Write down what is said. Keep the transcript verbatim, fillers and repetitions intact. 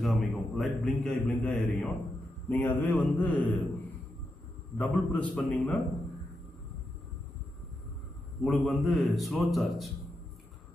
காமிக்கும். Light blink ஆகி blink ஆகி எரியும். நீங்கள் அதுவே வந்து டபுள் ப்ரெஸ் பண்ணிங்கன்னா உங்களுக்கு வந்து ஸ்லோ சார்ஜ்.